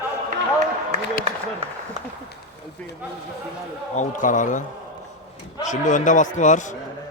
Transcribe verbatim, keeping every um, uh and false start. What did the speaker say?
Out kararı. Şimdi önde baskı var.